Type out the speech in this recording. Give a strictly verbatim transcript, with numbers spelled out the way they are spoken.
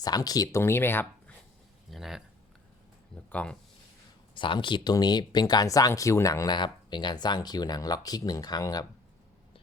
สามขีดตรงนี้ไหมครับ นะฮะ ดูกล้อง สามขีดตรงนี้เป็นการสร้างคิวหนังนะครับ เป็นการสร้างคิวหนังเราคลิกหนึ่งครั้งครับ